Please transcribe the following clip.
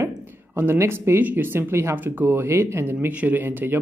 On the next page, you simply have to go ahead and then make sure to enter your